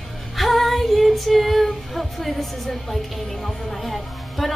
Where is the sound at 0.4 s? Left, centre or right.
Centre.